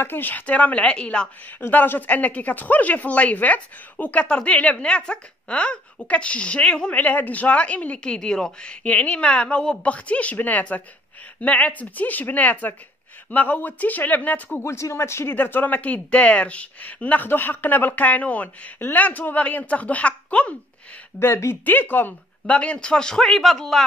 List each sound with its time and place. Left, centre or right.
0.0 s speech: left; by 1.3 s centre
1.6 s speech: left; by 8.7 s centre
8.8 s speech: left
14.6 s speech: left
15.3 s speech: left
21.2 s speech: left
21.6 s speech: left
22.6 s a man's voice: centre